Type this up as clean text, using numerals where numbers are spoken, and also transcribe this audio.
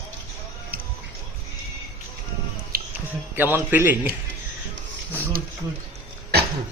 কেমন feeling? Good good.